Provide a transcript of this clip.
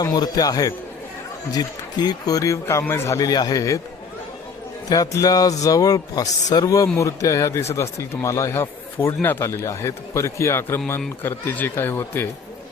मूर्त्या आहेत, जितकी कोरीव कामे झालेली आहेत त्यातल्या जवळपास सर्व मूर्त्या ह्या दिसत असतील तुम्हाला, ह्या फोडण्यात आलेल्या आहेत. परकीय आक्रमणकर्ते जे काही होते.